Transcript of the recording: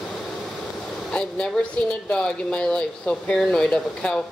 I've never seen a dog in my life so paranoid of a cow.